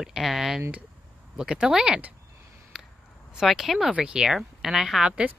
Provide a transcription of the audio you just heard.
and look at the land. So I came over here and I have this